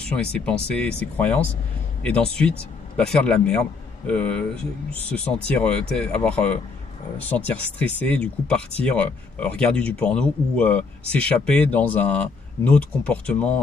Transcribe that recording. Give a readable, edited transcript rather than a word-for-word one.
Et ses pensées et ses croyances, et d'ensuite faire de la merde, se sentir, sentir stressé, du coup partir regarder du porno ou s'échapper dans un autre comportement.